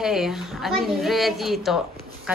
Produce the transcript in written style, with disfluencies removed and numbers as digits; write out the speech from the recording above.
Hei an in ready tawh.